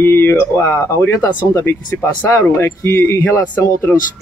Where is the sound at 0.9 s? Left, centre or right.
Left.